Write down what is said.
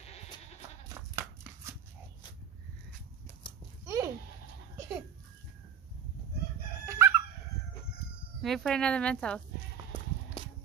Let me put another Mentos.